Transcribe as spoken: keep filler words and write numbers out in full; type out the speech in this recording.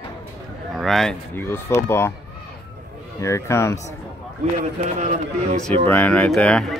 All right, Eagles football. Here it comes. We have a timeout on the field. You see Brian right there.